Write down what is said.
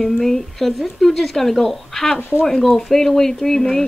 Mate, because this dude just going to go hot court and go fade away three, mate.